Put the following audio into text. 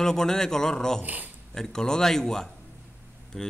Lo pone de color rojo. El color da igual. Pero